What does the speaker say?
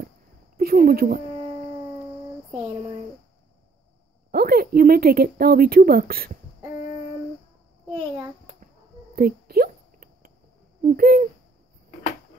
Which one would you want? Santa one. Okay, you may take it. That'll be $2. Here you go. Thank you. Okay.